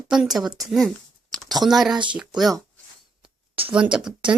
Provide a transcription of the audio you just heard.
첫 번째 버튼은 전화를 할 수 있고요. 두 번째 버튼.